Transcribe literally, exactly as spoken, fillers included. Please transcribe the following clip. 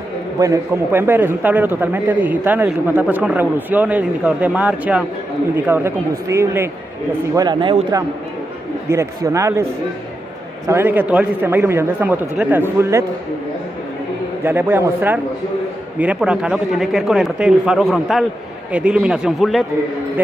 Bueno, como pueden ver, es un tablero totalmente digital en el que cuenta pues con revoluciones, indicador de marcha, indicador de combustible, testigo de la neutra, direccionales. Saben de que todo el sistema de iluminación de esta motocicleta es full L E D. Ya les voy a mostrar. Miren por acá lo que tiene que ver con el, el faro frontal, es de iluminación full L E D.